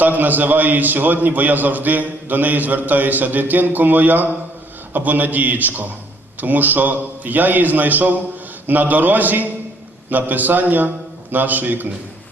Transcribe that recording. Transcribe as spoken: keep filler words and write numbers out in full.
Так називаю її сьогодні, бо я завжди до неї звертаюся дитинко моя або Надієчко, тому що я її знайшов на дорозі написання нашої книги.